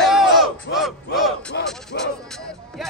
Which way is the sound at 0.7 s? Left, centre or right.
Centre.